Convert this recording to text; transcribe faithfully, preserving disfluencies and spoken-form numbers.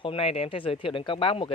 Hôm nay thì em sẽ giới thiệu đến các bác một cái.